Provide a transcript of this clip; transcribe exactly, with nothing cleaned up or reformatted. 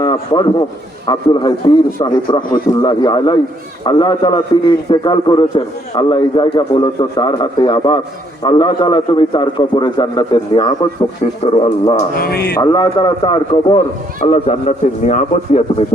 মরহুম আব্দুল হাই পীর সাহেব রহমতুল্লাহি আলাই, আল্লাহ তাআলা তিনি ইন্তেকাল করেছেন। আল্লাহ এই জায়গা মূলত তার হাতে আবাদ। আল্লাহ তাআলা তুমি তার কবরে জান্নাতের নিয়ামত বকশিশ করো আল্লাহ। আল্লাহ তাআলা তার কবর আল্লাহ জান্নাতের নিয়ামত দিয়ে তুমি।